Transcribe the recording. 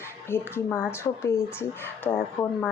ভেটকি মাছও পেয়েছি। তো এখন।